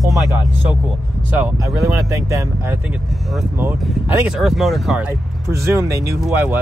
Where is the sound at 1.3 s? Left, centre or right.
Centre.